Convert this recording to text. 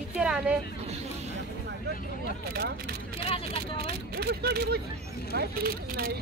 Ветераны. Ветераны готовы. Вы бы что-нибудь поощрительное.